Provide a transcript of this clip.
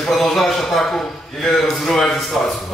Продолжаешь атаку или разрываешь дистанцию.